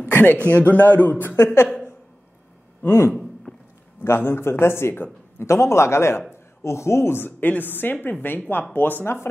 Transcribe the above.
Canequinha do Naruto. Garganta fica até seca. Então vamos lá, galera. O whose, ele sempre vem com a posse na frente.